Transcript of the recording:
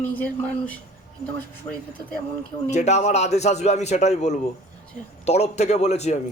নিজের মানুষ, কিন্তু আমার শ্বশুরবাড়িতে তো তেমন কেউ নেই। যেটা আমার আদেশ আসবে আমি সেটাই বলবো। আচ্ছা। তরফ থেকে বলেছি আমি।